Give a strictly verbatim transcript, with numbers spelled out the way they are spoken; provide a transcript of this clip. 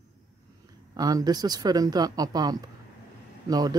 And this is fed into an op amp. Now